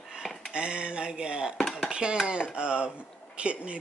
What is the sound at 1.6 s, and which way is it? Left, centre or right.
Dishes, centre.